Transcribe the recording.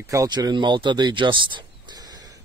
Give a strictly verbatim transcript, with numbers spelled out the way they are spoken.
Culture in Malta, they just